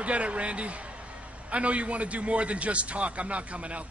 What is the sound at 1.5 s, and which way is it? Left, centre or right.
A man's voice, right.